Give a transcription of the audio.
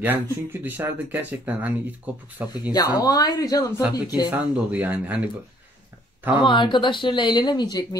Yani çünkü dışarıda gerçekten hani it kopuk sapık insan. Ya o ayrı canım tabii ki. sapık insan dolu yani. Hani tamam. Ama arkadaşlarıyla eğlenemeyecek mi?